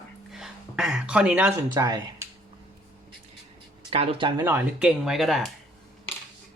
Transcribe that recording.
ข้อนี้น่าสนใจ กาดอกจันไว้หน่อยหรือเก็งไว้ก็ได้